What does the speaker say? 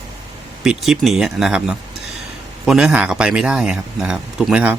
ปิดคลิปหนีนะครับเนาะ เพราะเนื้อหาเขาไปไม่ได้ครับนะครับ ถูกไหมครับ